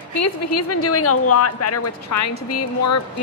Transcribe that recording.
He's been doing a lot better with trying to be more,